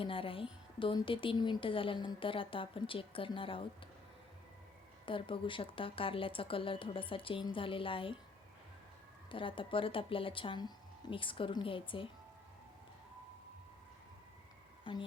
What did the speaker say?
घेणार आहे. 2 ते 3 मिनटं झाल्यानंतर आता आपण चेक करणार आहोत. तर बघू शकता, कारल्याचा कलर थोडासा चेंज झालेला आहे. तर आता परत आपल्याला छान मिक्स करून घ्यायचे आणि.